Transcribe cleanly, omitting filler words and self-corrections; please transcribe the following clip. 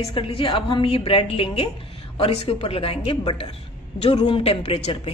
कर लीजिए। अब हम ये ब्रेड लेंगे और इसके ऊपर लगाएंगे बटर जो रूम टेम्परेचर पे।